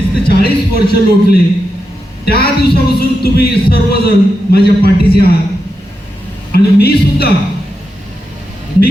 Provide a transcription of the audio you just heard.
ते 40 वर्ष लोटले, त्या दिवसापासून तुम्ही सर्वजण माझ्या पाठीशी आहात आणि मी सुद्धा मी.